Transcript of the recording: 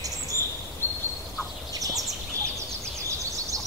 (no speech)